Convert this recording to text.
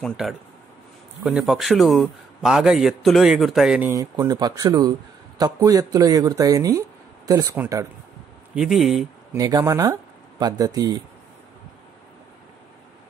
ఉంటాడు. కొన్ని పక్షులు బాగా ఎత్తులో ఎగురుతాయని, కొన్ని పక్షులు తక్కువ ఎత్తులో ఎగురుతాయని తెలుసుకుంటాడు. ఇది నిగమన పద్ధతి.